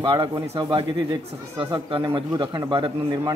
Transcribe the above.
બાળકોની સહભાગીથી જ એક સશક્ત અને મજબૂત અખંડ ભારતનું નિર્માણ.